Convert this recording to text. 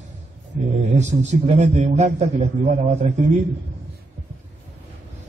Es simplemente un acta que la escribana va a transcribir.